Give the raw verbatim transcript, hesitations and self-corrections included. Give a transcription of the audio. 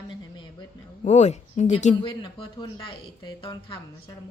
แม่นให้แม่เบิดนะ โอ้ยมันจะกิน เว้นน่ะพอทนได้แต่ตอนค่ำนะซะละ.